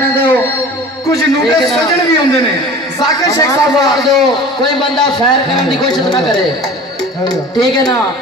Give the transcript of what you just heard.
कुछ नूटे सजन भी होंगे ने। ज़ाकिर शेख साहब दो, कोई बंदा फैर करने की कोशिश ना करे, ठीक है ना।